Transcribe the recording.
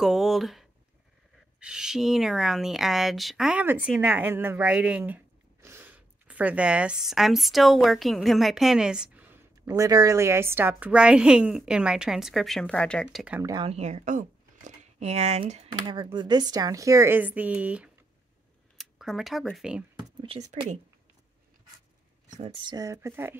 gold sheen around the edge. I haven't seen that in the writing for this. I'm still working. My pen is literally, I stopped writing in my transcription project to come down here. Oh, and I never glued this down. Here is the chromatography, which is pretty. So let's put that